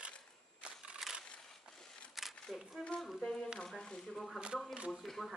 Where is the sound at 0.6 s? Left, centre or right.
Right.